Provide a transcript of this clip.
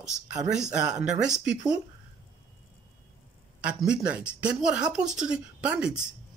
Arrest people at midnight. Then what happens to the bandits?